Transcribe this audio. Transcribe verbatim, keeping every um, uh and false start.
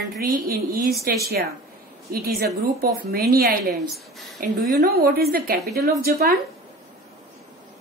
Country in East Asia. It is a group of many islands. And do you know what is the capital of Japan?